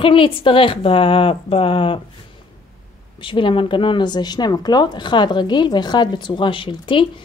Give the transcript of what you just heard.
הולכים להצטרך בשביל המנגנון הזה שני מקלות, אחד רגיל ואחד בצורה של T.